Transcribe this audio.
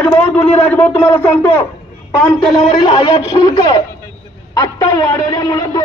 राजभाऊ, दोन्ही राजभाऊ, तुम्हाला सांगतो, पाम तेलावरील आयात शुल्क आत्ता वाढवल्यामुळे.